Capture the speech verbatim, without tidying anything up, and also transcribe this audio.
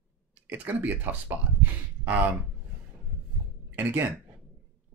It's gonna be a tough spot. Um, and again,